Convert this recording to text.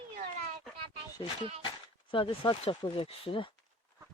Bu şekil. Sadece saç çakılacak üstüne.